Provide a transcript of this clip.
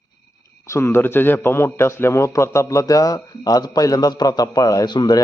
सुंदरच्या झेपा मोठ्या असल्यामुळं प्रतापला त्या आज पहिल्यांदाच प्रताप पळलाय सुंदर.